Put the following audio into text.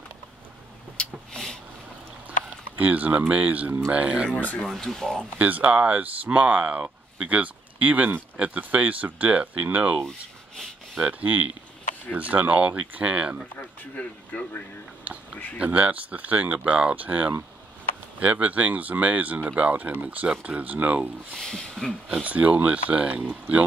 He is an amazing man. His eyes smile because even at the face of death, he knows that he has done all he can. And that's the thing about him. Everything's amazing about him except his nose. That's the only thing. The